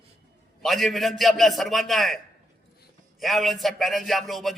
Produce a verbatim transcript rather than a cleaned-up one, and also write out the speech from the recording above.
माझी विनंती आपल्या सर्वांना आहे, या वेळेचा पॅनल जे आपलं उभं.